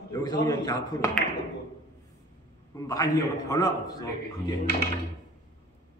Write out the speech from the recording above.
여기서 그냥 이렇게 앞으로. 그럼 많이 변화가 없어. 크게.